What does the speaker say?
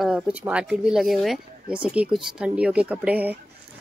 कुछ मार्केट भी लगे हुए हैं, जैसे कि कुछ ठंडियों के कपड़े हैं।